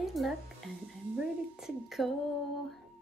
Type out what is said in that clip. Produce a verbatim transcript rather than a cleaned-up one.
Look, and I'm ready to go.